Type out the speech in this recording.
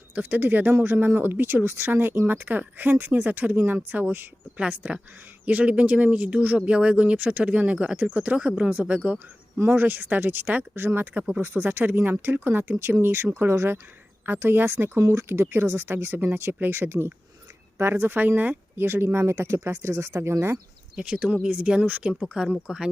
To wtedy wiadomo, że mamy odbicie lustrzane i matka chętnie zaczerwi nam całość plastra. Jeżeli będziemy mieć dużo białego, nieprzeczerwionego, a tylko trochę brązowego, może się zdarzyć tak, że matka po prostu zaczerwi nam tylko na tym ciemniejszym kolorze, a to jasne komórki dopiero zostawi sobie na cieplejsze dni. Bardzo fajne, jeżeli mamy takie plastry zostawione. Jak się to mówi, z wianuszkiem pokarmu, kochani.